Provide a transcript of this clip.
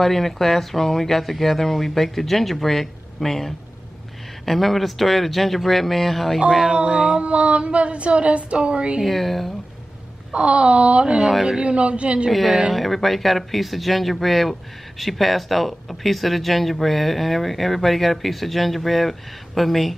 Everybody in the classroom, we got together and we baked a gingerbread man. And remember the story of the gingerbread man, how he ran away? Oh, Mom, you better tell that story. Yeah. Oh, they didn't give you no gingerbread. Yeah, everybody got a piece of gingerbread. She passed out a piece of the gingerbread, and everybody got a piece of gingerbread but me.